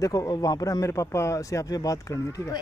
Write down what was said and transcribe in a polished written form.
देखो वहाँ पर मेरे पापा से आपसे बात करनी है, ठीक है।